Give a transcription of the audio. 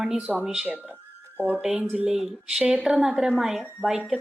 സ്വാമി ക്ഷേത്രം കോട്ടയം ജില്ലയിൽ ക്ഷേത്ര നഗരമായ.